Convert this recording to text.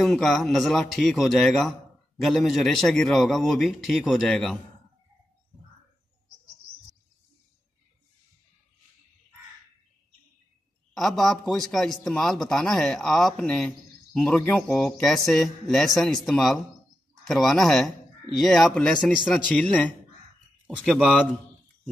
उनका नज़ला ठीक हो जाएगा, गले में जो रेशा गिर रहा होगा वो भी ठीक हो जाएगा। अब आपको इसका इस्तेमाल बताना है, आपने मुर्गियों को कैसे लहसुन इस्तेमाल करवाना है। ये आप लहसुन इस तरह छील लें, उसके बाद।